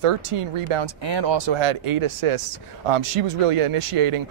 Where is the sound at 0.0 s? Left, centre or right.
Right.